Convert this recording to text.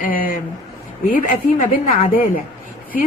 ويبقى في ما بيننا عدالة. في.